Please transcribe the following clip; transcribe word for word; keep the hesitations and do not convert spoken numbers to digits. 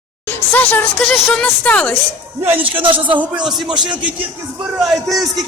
Саша, розкажи, що в нас сталося? Нянечка наша загубила всі машинки, дітки збирають, дивись, скільки.